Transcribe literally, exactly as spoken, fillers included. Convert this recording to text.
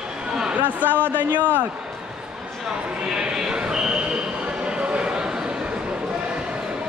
Красава, Данек!